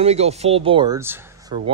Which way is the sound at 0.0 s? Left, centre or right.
Right.